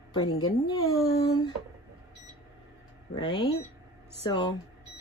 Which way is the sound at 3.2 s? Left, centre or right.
Centre.